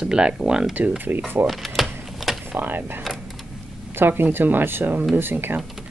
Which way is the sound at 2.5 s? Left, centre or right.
Right.